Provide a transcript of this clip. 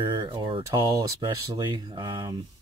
Or tall especially.